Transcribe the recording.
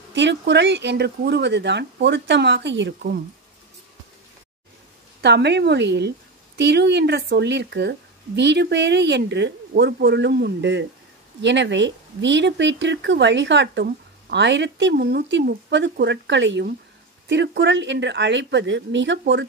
திருக்குறள் என்று கூறுவதுதான் பொருத்தமாக இருக்கும். தமிழ் மொழியில் திரு என்ற சொல்லிற்கு வீடுபேறு என்று ஒரு பொருளும் உண்டு. எனவே வீடு பேற்றிற்கு வழிகாட்டும் 1330 குறட்களையும் திருக்குறள் என்று அழைப்பது மிக பொருத்தமாக.